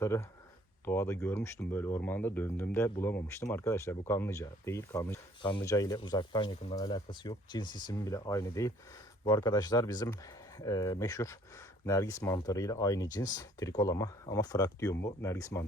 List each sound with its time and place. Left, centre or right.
0.0 s speech: centre